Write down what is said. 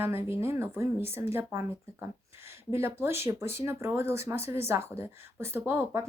Війни новим місцем для пам'ятника. Біля площі постійно проводились масові заходи. Поступово